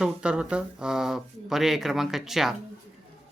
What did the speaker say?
उत्तर होतं पर्याय क्रमांक 4.